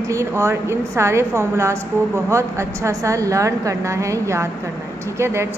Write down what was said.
Clean और इन सारे formulas को बहुत अच्छा सा लर्न करना है, याद करना है, ठीक है। दैट्स.